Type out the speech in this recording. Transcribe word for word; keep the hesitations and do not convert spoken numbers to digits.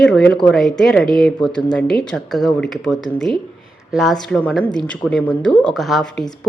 రొయ్యల కూర అయితే రెడీ అయిపోతుందండి, చక్కగా ఉడికిపోతుంది. లాస్ట్లో మనం దించుకునే ముందు ఒక half tea spoon.